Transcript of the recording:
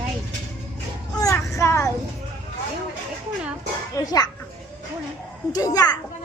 એ કોણ? કોણ?